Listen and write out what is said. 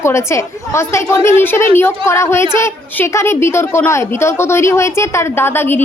করেছে। অস্থায়ী কর্মী হিসেবে নিয়োগ করা হয়েছে, সেখানে বিতর্ক নয়, বিতর্ক তৈরি হয়েছে তার দাদাগিরি।